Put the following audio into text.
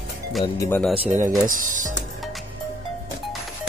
Dan gimana hasilnya guys?